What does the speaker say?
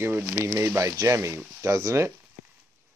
It would be made by Gemmy, doesn't it?